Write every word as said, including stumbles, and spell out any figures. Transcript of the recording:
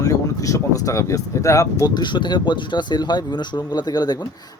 Only উনত্রিশশো পঞ্চাশ টাকা ভিউয়ার্স। এটা বত্রিশশো থেকে পঁয়ত্রিশশো টাকা সেল হয় বিভিন্ন শোরুমগুলোতে গেলে দেখবেন।